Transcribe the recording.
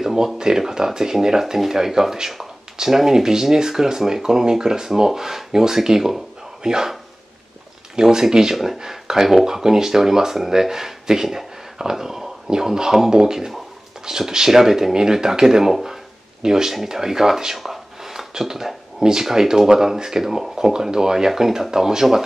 持っている方はぜひ狙ってみてはいかがでしょうか。ちなみにビジネスクラスもエコノミークラスも4席以上ね、開放を確認しておりますので、ぜひね、日本の繁忙期でもちょっと調べてみるだけでも利用してみてはいかがでしょうか。ちょっとね、短い動画なんですけども、今回の動画は役に立った、面白かった。